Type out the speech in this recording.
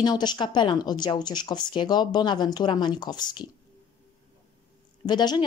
Zginął też kapelan oddziału cieszkowskiego Bonawentura Mańkowski. Wydarzenia